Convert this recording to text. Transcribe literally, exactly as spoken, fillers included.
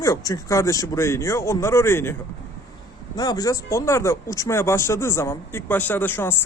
Yok. Çünkü kardeşi buraya iniyor, onlar oraya iniyor. Ne yapacağız? Onlar da uçmaya başladığı zaman ilk başlarda şu an.